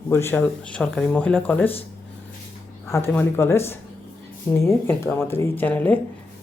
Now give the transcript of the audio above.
বরিশাল সরকারি মহিলা college, Hatem Ali college নিয়ে কিন্তু আমাদের এই চ্যানেলে।